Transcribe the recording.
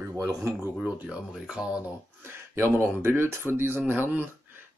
Überall rumgerührt, die Amerikaner. Hier haben wir noch ein Bild von diesem Herrn.